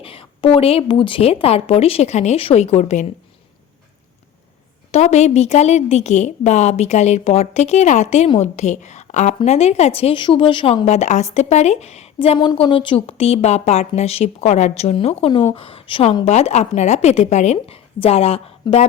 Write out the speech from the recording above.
পড়ে বুঝে তারপরই সেখানে সই করবেন। তবে বিকালের দিকে বা বিকালের পর থেকে রাতের মধ্যে আপনাদের কাছে শুভ সংবাদ আসতে পারে, যেমন কোনো চুক্তি বা পার্টনারশিপ করার জন্য কোনো সংবাদ আপনারা পেতে পারেন। যারা।